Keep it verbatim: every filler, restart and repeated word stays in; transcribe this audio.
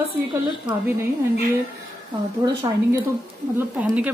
बस ये कलर था भी नहीं एंड ये थोड़ा शाइनिंग है तो मतलब पहनने के।